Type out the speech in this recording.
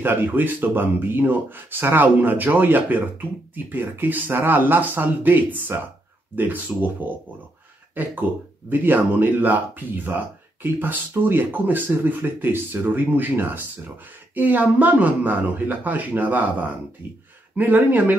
Di questo bambino sarà una gioia per tutti, perché sarà la salvezza del suo popolo. Ecco, vediamo nella piva che i pastori è come se riflettessero, rimuginassero, e a mano a mano che la pagina va avanti, nella linea